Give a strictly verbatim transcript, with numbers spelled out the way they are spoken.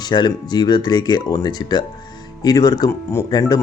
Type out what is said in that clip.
വിശാലും ജീവിതത്തിലേക്ക് ഒന്നിച്ചിട്ട്. ഇരുവർക്കും രണ്ട്.